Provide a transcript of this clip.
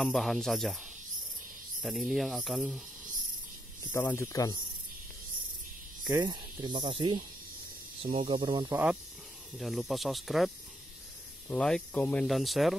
Tambahan saja. Dan ini yang akan kita lanjutkan. Oke, terima kasih. Semoga bermanfaat. Jangan lupa subscribe, like, komen, dan share.